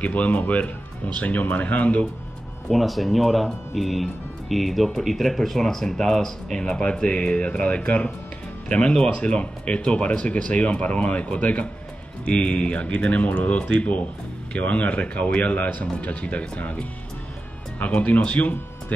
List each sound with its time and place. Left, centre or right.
0.0 s speech: left
2.7 s speech: centre; by 7.2 s left
7.2 s speech: left
17.7 s speech: left